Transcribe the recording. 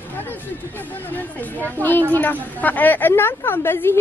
እናንተ በዚህ።